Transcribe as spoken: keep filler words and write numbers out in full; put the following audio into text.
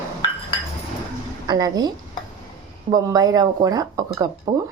అలాగే బొంబాయి రవ్వ కూడా ఒక కప్పు.